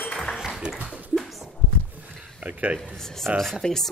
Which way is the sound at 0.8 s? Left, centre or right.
Right.